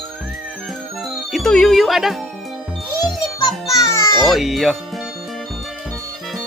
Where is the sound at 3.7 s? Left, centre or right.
Left.